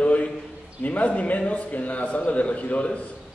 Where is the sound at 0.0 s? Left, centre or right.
Left.